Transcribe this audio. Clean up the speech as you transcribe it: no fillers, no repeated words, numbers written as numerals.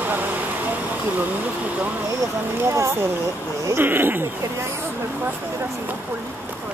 Que los niños explicaron a ella, esa niña de ser de ella. Quería ir al cuarto, era así más político.